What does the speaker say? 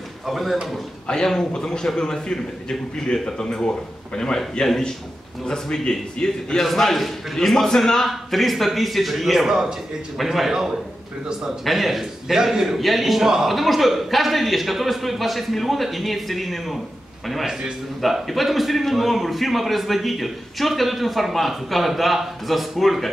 А вы, наверное, можете. А я могу, потому что я был на фирме, где купили этот тахограф. Понимаете? Я лично за свои деньги съездил. И я знаю, ему цена 300 тысяч евро. Предоставьте эти Понимаете? Материалы, предоставьте. Конечно. Конечно. Я верю. Я лично, Бумага. Потому что каждая вещь, которая стоит 26 миллионов, имеет серийный номер. Понимаете? Естественно. Да. И по этому серийному номеру фирма-производитель четко дает информацию, когда, за сколько.